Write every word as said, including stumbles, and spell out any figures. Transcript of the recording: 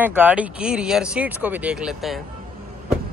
गाड़ी की rear seats को भी देख लेते हैं।